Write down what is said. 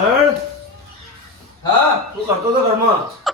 હા. શું કરતો હતો ઘરમાં?